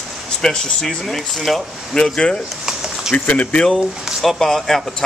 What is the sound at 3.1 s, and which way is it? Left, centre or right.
Speech, left.